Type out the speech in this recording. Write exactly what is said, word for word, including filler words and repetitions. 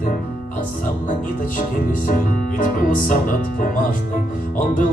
А сам на ниточке висел, ведь был солдат бумажный, он был.